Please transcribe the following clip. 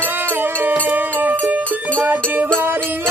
Naki fari.